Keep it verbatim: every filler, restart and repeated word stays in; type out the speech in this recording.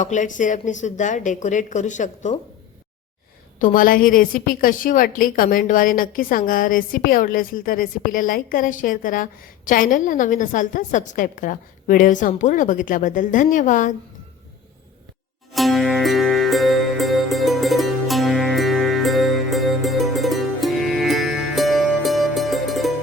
Chocolate सिरपने सुद्धा decorate करू शकतो. तुम्हाला ही रेसिपी कशी वाटली कमेंटद्वारे नक्की सांगा. रेसिपी आवडली असेल तर रेसिपीला लाईक करा, शेअर करा. चॅनलला नवीन असाल तर सबस्क्राईब करा. व्हिडिओ संपूर्ण बघितल्याबद्दल धन्यवाद.